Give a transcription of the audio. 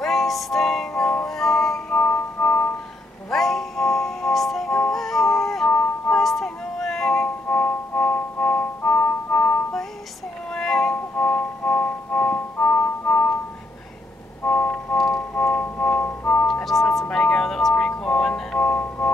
Wasting away, wasting away, wasting away, wasting away. Bye-bye. I just let somebody go. That was pretty cool, wasn't it?